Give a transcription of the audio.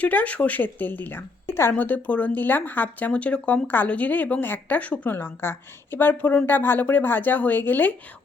কিছুটা সর্ষের তেল দিলাম। তার মধ্যে ফোড়ন দিলাম হাফ চামচেরও কম কালো জিরে এবং একটা শুকনো লঙ্কা। এবার ফোড়নটা ভালো করে ভাজা হয়ে গেলে।